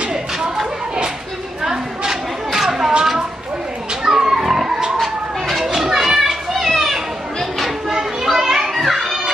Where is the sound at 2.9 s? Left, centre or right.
Right.